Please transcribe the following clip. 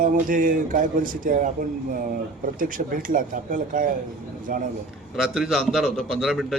मध्ये काय परिस्थिती आहे? आपण प्रत्यक्ष भेटलात, आपल्याला काय जाणवलं? रात्रीचा अंधार होता, 15 मिनिटाच्या.